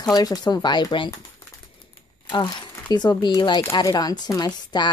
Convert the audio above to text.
Colors are so vibrant. Oh, these will be like added on to my stash.